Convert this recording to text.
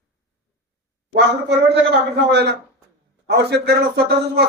वासरू परवडतं का भाकड सांभाळायला? अहो, शेतकऱ्याला स्वतःच.